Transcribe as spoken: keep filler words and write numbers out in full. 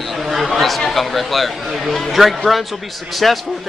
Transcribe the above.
He's become a great player. Drake Bruns will be successful.